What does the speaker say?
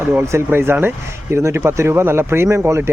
അത് ഹോൾസെയിൽ പ്രൈസാണ്. 210 രൂപ. നല്ല പ്രീമിയം ക്വാളിറ്റി.